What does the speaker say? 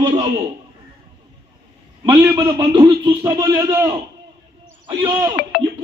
రావో, మళ్ళీ మన బంధువులు చూస్తామో లేదో, అయ్యో.